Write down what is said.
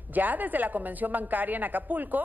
Ya desde la Convención Bancaria en Acapulco,